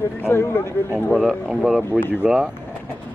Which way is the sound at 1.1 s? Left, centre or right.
Centre.